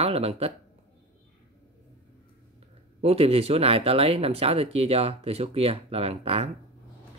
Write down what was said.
Là bằng tích. Muốn tìm thừa số này ta lấy 56 ta chia cho thừa số kia là bằng 8.